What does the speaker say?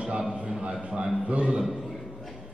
Starten für den Reitverein Würselen.